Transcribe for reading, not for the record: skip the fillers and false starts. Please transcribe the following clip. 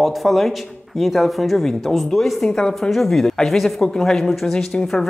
Alto-falante e entrada para fone de ouvido. Então os dois têm entrada para fone de ouvido. A diferença ficou que no Redmi Note 11 a gente tem um